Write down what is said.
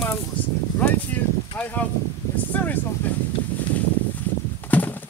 Mangoes. Right here, I have a series of them.